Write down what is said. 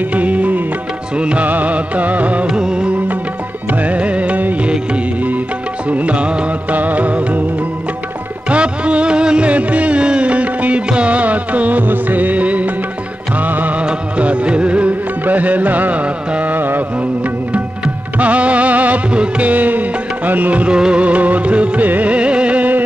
गीत सुनाता हूँ, मैं ये गीत सुनाता हूँ। अपने दिल की बातों से आपका दिल बहलाता हूँ, आपके अनुरोध पे।